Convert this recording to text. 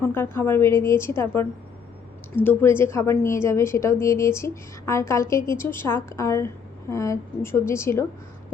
এখনকার খাবার বেড়ে দিয়েছি, তারপর দুপুরে যে খাবার নিয়ে যাবে সেটাও দিয়ে দিয়েছি। আর কালকে কিছু শাক আর সবজি ছিল।